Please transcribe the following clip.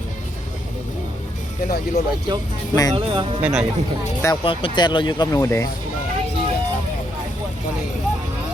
แม่หน่อยอยู่รถไว้ แม่นแม่หน่อยอยู่แต่ว่ากุญแจเราอยู่กับหนูเด้ ตอนนี้